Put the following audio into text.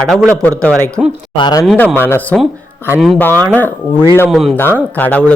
கடவுளை பொறுத்த வரைக்கும் பரந்த மனசும் அன்பான உள்ளமும் தான் கடவுளுக்கு.